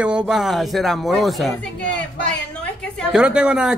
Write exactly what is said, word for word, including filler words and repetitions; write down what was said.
Vos vas a ser amorosa. Pues fíjense que, vaya, no es que sea Yo no tengo nada.